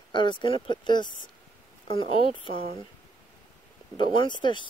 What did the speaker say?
I was going to put this on the old phone, but once they're